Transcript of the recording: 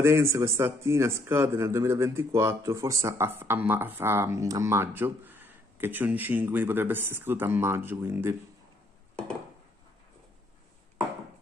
Scadenza questa lattina scade nel 2024, forse a maggio, che c'è un 5, quindi potrebbe essere scaduta a maggio, quindi.